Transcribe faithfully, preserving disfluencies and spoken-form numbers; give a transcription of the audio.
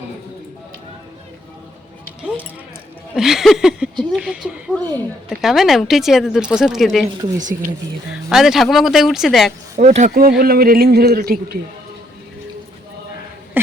তো খাবে না, উঠেছি এত দূর প্রসাদ খেতে। একটু বেশি করে দিয়ে দাও। আরে ঠাকুমা কোথায় উঠছে দেখ। ও ঠাকুমা বললো আমি রেলিং ধরে ধরে ঠিক উঠে।